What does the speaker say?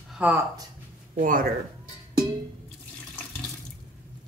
Hot water.